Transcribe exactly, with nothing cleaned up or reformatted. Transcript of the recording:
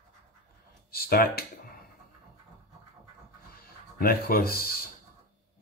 Stack. Necklace.